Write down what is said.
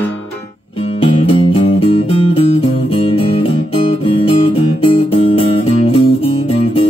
(no speech)